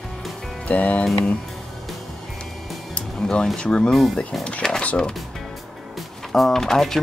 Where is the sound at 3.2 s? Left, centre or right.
Centre.